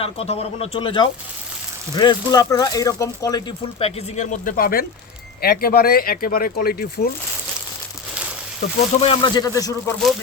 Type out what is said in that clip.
আর কথা বলবো না, চলে যাও। ড্রেসগুলো আপনারা এইরকম কোয়ালিটি ফুল প্যাকেজিংয়ের মধ্যে পাবেন, একেবারে একেবারে কোয়ালিটি ফুল। তো প্রথমে আমরা যেটাতে শুরু করব।